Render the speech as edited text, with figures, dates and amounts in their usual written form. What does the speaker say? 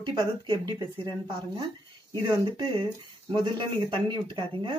ரொட்டி பதத்துக்கு எப்படி பிசைறேன்னு பாருங்கள். இது வந்துட்டு முதல்ல நீங்கள் தண்ணி விட்டுக்காதீங்க.